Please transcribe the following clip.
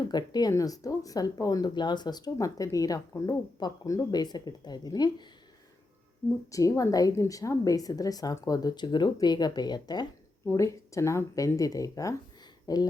ಗಟ್ಟಿ ಅನ್ನಿಸ್ತು, ಸ್ವಲ್ಪ ಒಂದು ಗ್ಲಾಸಷ್ಟು ಮತ್ತೆ ನೀರು ಹಾಕ್ಕೊಂಡು ಉಪ್ಪು ಹಾಕ್ಕೊಂಡು ಬೇಯ್ಸೋಕೆ ಇಡ್ತಾಯಿದ್ದೀನಿ. ಮುಚ್ಚಿ ಒಂದು 5 ನಿಮಿಷ ಬೇಯಿಸಿದ್ರೆ ಸಾಕು, ಅದು ಚಿಗುರು ಬೇಗ ಬೇಯತ್ತೆ. ನೋಡಿ, ಚೆನ್ನಾಗಿ ಬೆಂದಿದೆ ಈಗ ಎಲ್ಲ.